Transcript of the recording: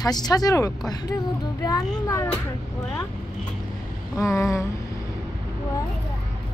다시 찾으러 올 거야. 그리고 누비 하누나라 갈 거야? 어. 왜?